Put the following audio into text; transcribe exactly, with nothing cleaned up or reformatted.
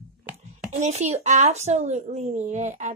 And if you absolutely need it at